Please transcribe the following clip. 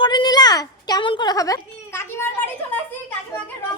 করে নিলা কেমন করে হবে? কাকিমার বাড়ি চলে আসি, কাকিমাকে রং।